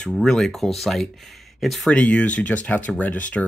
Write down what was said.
It's really a cool site. It's free to use. You just have to register.